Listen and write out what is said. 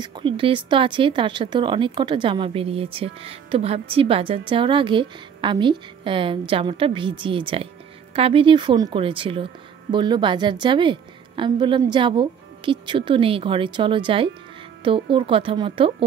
School dress তো আছে, তার সাথে ওর অনেক কটা জামা বেরিয়েছে। তো ভাবছি বাজার যাওয়ার আগে আমি জামাটা ভিজিয়ে যাই। কাবেরী ফোন করেছিল, বলল বাজার যাবে? আমি বললাম যাব, কিচ্ছু তো নেই ঘরে, চলো যাই। তো ওর কথা মতো ও